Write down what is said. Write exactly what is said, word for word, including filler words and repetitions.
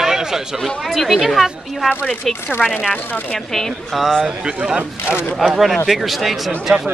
Sorry, sorry. Do you think you have you have what it takes to run a national campaign? Uh, I've, I've, I've run in bigger states and tougher.